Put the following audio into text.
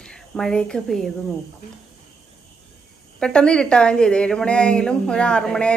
മഴയൊക്കെ പെയ്ത് നോക്കൂ. പെട്ടെന്ന് ഇരുട്ടാവുകയും ചെയ്തു. 7 മണിയായെങ്കിലും ഒരു 6 മണിയായി.